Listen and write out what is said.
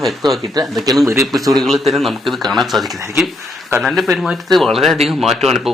വ്യക്തമാക്കിയിട്ട് എന്തൊക്കെയാണ് വരും എപ്പിസോഡുകളിൽ തന്നെ നമുക്കിത് കാണാൻ സാധിക്കുന്നതായിരിക്കും. കണ്ണന്റെ പെരുമാറ്റത്തിൽ വളരെയധികം മാറ്റമാണ് ഇപ്പോൾ.